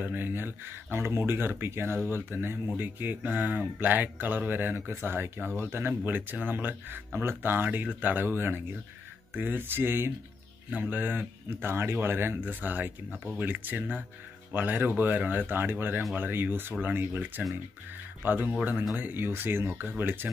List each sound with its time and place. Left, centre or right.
0.0 s speech: right